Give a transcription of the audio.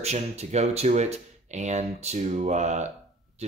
To go to it and to